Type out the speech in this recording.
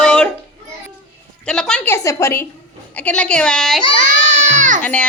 ચલો, કોણ કહેશે ફરી? આ કેટલા કહેવાય? અને?